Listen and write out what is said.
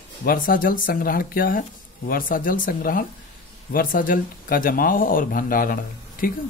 वर्षा जल संग्रहण क्या है? वर्षा जल संग्रहण वर्षा जल का जमाव और भंडारण है, ठीक है।